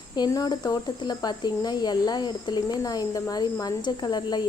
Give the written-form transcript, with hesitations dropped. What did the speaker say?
என்னோடய தோட்டத்தில் பார்த்திங்கன்னா எல்லா இடத்துலையுமே நான் இந்த மாதிரி மஞ்சள் கலரில்.